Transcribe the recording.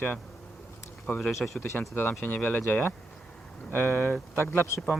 Powyżej 6000 to tam się niewiele dzieje. Tak dla przypomnienia.